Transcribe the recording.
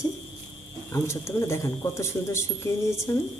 আমসত্ত্বগুলো দেখেন কত সুন্দর শুকিয়ে নিয়েছি আমি।